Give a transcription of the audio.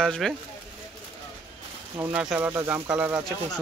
আসবে। ওনার সালোয়ারটা জাম কালার আছে, খুব।